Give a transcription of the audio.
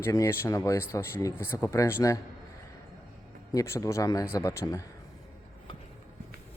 Mniejsze, no bo jest to silnik wysokoprężny. Nie przedłużamy, zobaczymy.